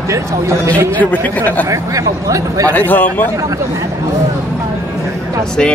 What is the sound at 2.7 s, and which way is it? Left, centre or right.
Speech, left.